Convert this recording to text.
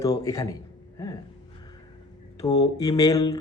তো এখানেই, হ্যাঁ। তো ইমেল।